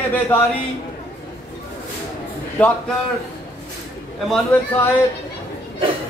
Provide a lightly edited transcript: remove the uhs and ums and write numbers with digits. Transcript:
बेदारी doctor Emmanuel Saheb.